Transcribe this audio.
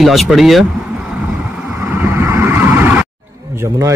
लाश पड़ी है। यमुना।